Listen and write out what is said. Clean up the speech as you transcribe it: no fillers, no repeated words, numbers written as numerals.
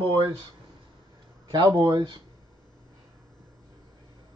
Cowboys. Cowboys.